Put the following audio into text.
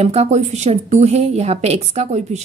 M का coefficient 2 है, यहाँ पे x का कोएफिशिएंट।